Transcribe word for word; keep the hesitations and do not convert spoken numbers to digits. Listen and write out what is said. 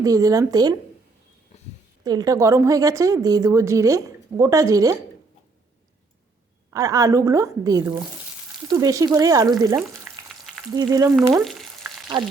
দিয়ে দিলাম তেল। তেলটা গরম হয়ে গেছে, দিয়ে দেবো জিরে, গোটা জিরে, আর আলুগুলো দিয়ে দেবো। একটু বেশি করেই আলু দিলাম। দিয়ে দিলাম নুন আর।